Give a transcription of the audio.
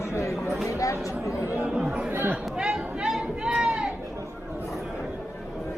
Şöyle neler çıkıyor.